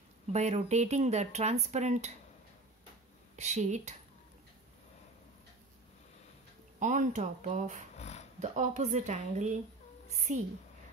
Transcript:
By rotating the transparent sheet on top of the opposite angle C.